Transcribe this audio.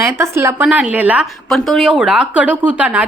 नाही तसला पण आणलेला, पण तो एवढा कडक होता ना.